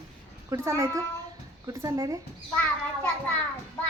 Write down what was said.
कुठे चाललाय तू? कुठे चाललाय रे? बाबाच्या.